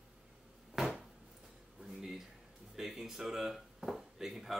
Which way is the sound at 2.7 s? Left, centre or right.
Centre.